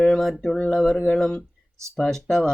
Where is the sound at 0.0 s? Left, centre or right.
Centre.